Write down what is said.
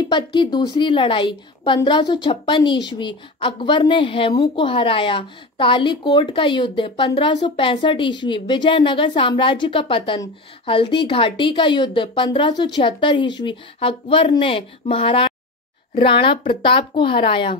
पानीपत की दूसरी लड़ाई 1556 ईस्वी, अकबर ने हेमू को हराया। तालीकोट का युद्ध 1565 ईस्वी, विजयनगर साम्राज्य का पतन। हल्दी घाटी का युद्ध 1576 ईस्वी, अकबर ने महाराणा राणा प्रताप को हराया।